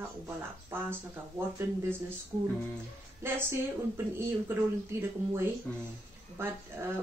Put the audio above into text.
Ubala pass na ka Wharton Business School. Let's say un pen i un kadol ti da kumwei. But.